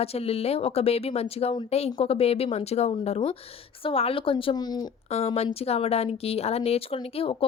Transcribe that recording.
చెల్లెళ్ళే. ఒక బేబీ మంచిగా ఉంటే ఇంకొక బేబీ మంచిగా ఉండరు. సో వాళ్ళు కొంచెం మంచిగా అవ్వడానికి అలా నేర్చుకోవడానికి.